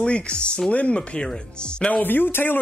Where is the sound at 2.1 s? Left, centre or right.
Left.